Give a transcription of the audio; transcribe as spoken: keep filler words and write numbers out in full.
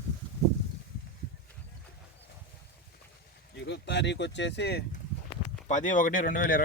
ఈరోజు తారీఖు వచ్చేసి పది ఒకటి రెండు వేల ఇరవై.